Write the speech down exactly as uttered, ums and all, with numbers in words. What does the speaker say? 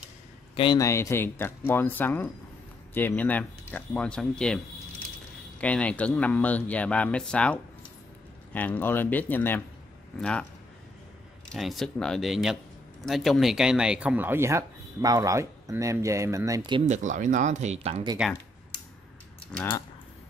Cây này thì carbon sắn chìm nha anh em, carbon sắn chìm. Cây này cứng năm mươi, dài ba mét sáu, hàng Olympic nha anh em. Đó, hàng xuất nội địa Nhật. Nói chung thì cây này không lỗi gì hết, bao lỗi. Anh em về mà anh em kiếm được lỗi nó thì tặng cây cần. Đó.